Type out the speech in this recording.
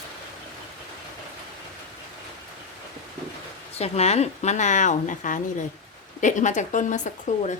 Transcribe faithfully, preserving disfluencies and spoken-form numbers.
จากนั้นมะนาวนะคะนี่เลย เด็ดมาจากต้นเมื่อสักครู่เลย